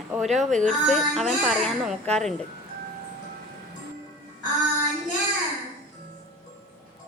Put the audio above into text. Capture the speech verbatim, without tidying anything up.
ഓരോ വേർഡ്സ് അവൻ പറയാൻ നോക്കാറുണ്ട്. ആന.